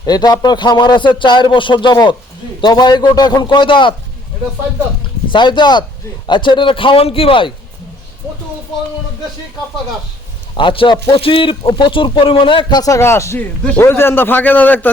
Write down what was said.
এটা আপনার খামার আছে 4 বছর যাবত। তো ভাই, গোটা এখন কয় দাঁত? এটা 4 দাঁত। 4 দাঁত। আচ্ছা, এটা খাওয়ান কি ভাই? প্রচুর পরিমাণে দেশি কাঁচা ঘাস। আচ্ছা, প্রচুর প্রচুর পরিমাণে কাঁচা ঘাস। জি, দেশি। ওই যে এন্দা ফাঁকে দা দেখতে।